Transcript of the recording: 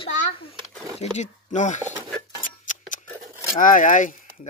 Barro. Cheio de... Nossa. Ai, ai.